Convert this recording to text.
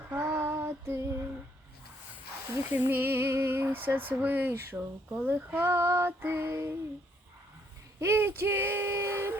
Хати, їх місяць вийшов колихати, і тільки.